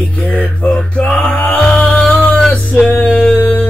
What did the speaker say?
Kiggede på korset.